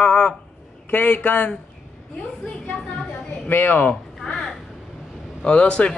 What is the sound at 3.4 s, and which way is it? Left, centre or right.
Speech, left.